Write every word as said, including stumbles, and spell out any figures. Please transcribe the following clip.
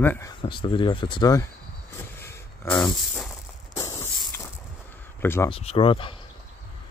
That's the video for today. Um, please like and subscribe.